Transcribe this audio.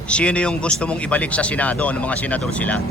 Sino yung gusto mong ibalik sa Senado ng mga senador sila?